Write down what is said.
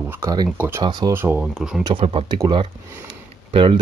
Buscar en cochazos o incluso un chofer particular, pero el